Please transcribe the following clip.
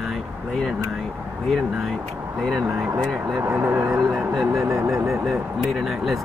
Night, late at night, late at night, late at night, late at night. Let's